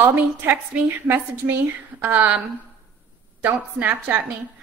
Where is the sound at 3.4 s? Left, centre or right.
Right.